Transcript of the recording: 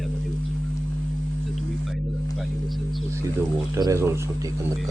त्यामध्ये होतो. जर तुम्ही पाहिलं नसेल. See, the water has also taken the.